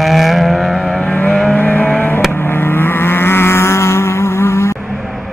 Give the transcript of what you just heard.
(no speech)